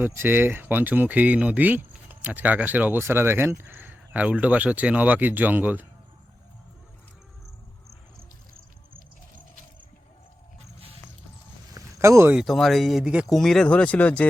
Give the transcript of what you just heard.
হচ্ছে পঞ্চমুখী নদী। আজকে আকাশের অবস্থাটা দেখেন, আর উল্টো পাশে হচ্ছে নবাকির জঙ্গল। কাকু, ওই তোমার এইদিকে কুমিরে ধরেছিল যে।